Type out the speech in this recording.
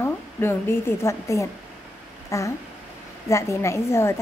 Đường đi thì thuận tiện. Đó. Dạ thì nãy giờ.